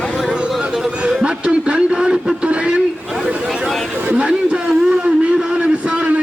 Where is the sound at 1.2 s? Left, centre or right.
Right.